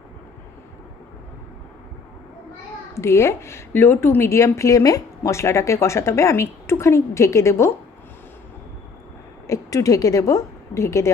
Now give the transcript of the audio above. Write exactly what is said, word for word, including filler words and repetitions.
দিয়ে low to medium ফ্লেমে মশলাটাকে কষাতে হবে। আমি একটুখানি ঢেকে দেব, একটু ঢেকে দেব। ঢেকে দেওয়া।